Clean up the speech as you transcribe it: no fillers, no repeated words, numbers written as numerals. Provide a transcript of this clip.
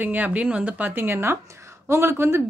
அப்படின்னு வந்து பார்த்தீங்கன்னா உங்களுக்கு வந்து.